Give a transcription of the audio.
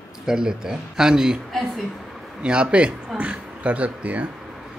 कर लेते हैं। हाँ जी, ऐसे यहाँ पे हाँ। कर सकती हैं।